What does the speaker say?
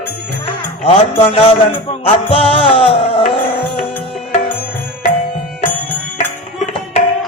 ஆத்மநாதன் அப்பா.